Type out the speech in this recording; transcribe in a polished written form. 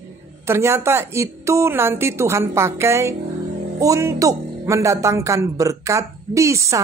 Ternyata itu nanti Tuhan pakai untuk mendatangkan berkat di